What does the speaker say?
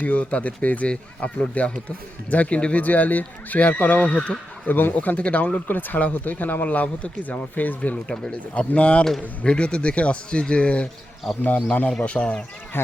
তাদের পেজে আপলোড দেওয়া হতো, যাই হোক ইন্ডিভিজুয়ালি শেয়ার করাও হতো এবং ওখান থেকে ডাউনলোড করে ছাড়া হতো। এখানে আমার লাভ হতো কি যে আমার ফেস ভ্যালুটা বেড়ে যেত। আপনার ভিডিওতে দেখে আসছি যে আপনার নানার বাসা। হ্যাঁ।